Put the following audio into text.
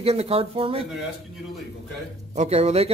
Getting the card for me? And they're asking you to leave, okay? Okay, well, they can.